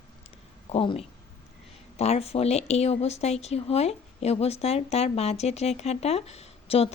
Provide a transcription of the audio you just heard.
কমে। তার ফলে এই অবস্থায় কি হয়? এই অবস্থায় তার বাজেট রেখাটা।